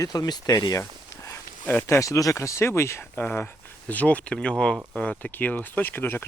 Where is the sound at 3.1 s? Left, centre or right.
Left.